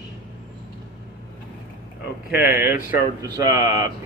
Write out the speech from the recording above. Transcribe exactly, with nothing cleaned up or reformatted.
Okay, let's start this up.